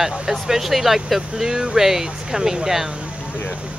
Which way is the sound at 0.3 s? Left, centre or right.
Centre.